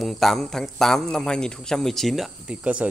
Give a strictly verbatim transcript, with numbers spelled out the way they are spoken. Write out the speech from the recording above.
tám tháng tám năm hai nghìn không trăm mười chín ạ, thì cơ sở.